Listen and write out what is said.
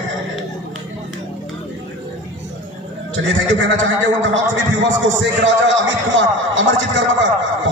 चलिए thank you कहना चाहेंगे उन तमाम सभी व्यूअर्स को, शेख राजा, अमित कुमार, अमरजीत कर्मकर।